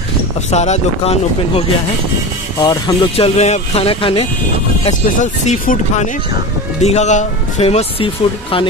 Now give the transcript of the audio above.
अब सारा दुकान ओपन हो गया है और हम लोग चल रहे हैं अब खाना खाने, special sea food खाने, दीघा का famous sea food खाने।